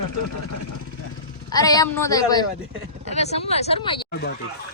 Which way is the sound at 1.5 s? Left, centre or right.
Centre.